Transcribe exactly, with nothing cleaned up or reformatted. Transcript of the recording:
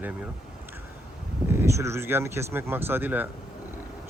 Bilemiyorum. Ee, şöyle rüzgarını kesmek maksadıyla.